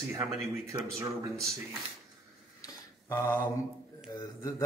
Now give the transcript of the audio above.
See how many we could observe and see.